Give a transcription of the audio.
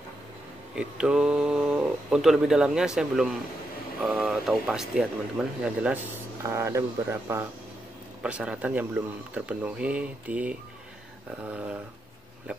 Itu untuk lebih dalamnya saya belum tahu pasti ya teman-teman. Yang jelas ada beberapa persyaratan yang belum terpenuhi di.